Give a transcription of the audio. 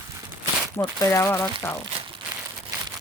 หมดไปแล้วอะล็อตเก่า